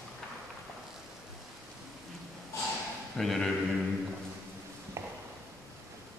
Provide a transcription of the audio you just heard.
Könyörögjünk!